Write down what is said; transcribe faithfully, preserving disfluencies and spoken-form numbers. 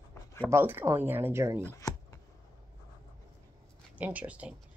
You're both going on a journey. Interesting.